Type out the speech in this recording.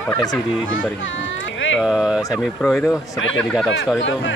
Potensi di Jember ini. Semi pro itu seperti Liga Top Skor itu.